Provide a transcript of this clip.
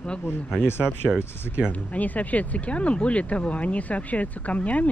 Лагуны. Они сообщаются с океаном. Они сообщаются с океаном, более того, они сообщаются камнями.